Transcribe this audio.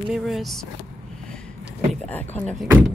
Mirrors. Leave the aircon and everything.